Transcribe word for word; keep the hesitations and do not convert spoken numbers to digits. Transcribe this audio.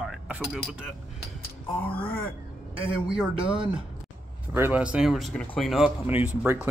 All right, I feel good with that. All right, and we are done. The very last thing, we're just gonna clean up. I'm gonna use some brake cleaner.